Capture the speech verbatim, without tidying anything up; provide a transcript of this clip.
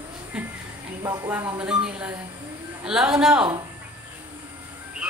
អញបោកក្បាលមកមនុស្សនេះលើឥឡូវណូ។